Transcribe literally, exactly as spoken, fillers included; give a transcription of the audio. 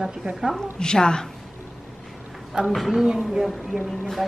Já fica calma? Já. A luzinha e a, e a linha da